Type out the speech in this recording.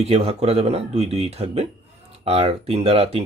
দুইকে ভাগ করা যাবে না, 2 2 থাকবে। আর 3 দ্বারা 3।